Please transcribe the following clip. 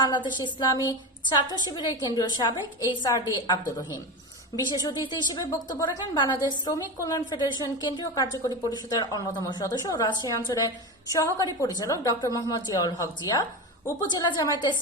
বাংলাদেশ ইসলামী ছাত্র শিবিরের কেন্দ্রীয় সাবেক HRD Abdur Rahim. বিশেষ অতিথি হিসেবে বক্তব্য রাখেন বাংলাদেশ শ্রমিক কল্যাণ ফেডারেশন কেন্দ্রীয় কার্যকরী পরিষদের অন্যতম সদস্য ও রাজশাহী অঞ্চলের সহকারী পরিচালক ডক্টর মোহাম্মদ জিয়াউল হক জিয়া, উপজেলা জামায়াতে।